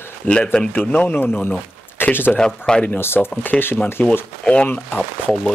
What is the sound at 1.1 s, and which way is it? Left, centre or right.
Speech, left.